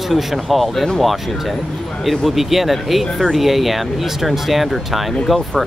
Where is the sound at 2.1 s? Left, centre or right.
Centre.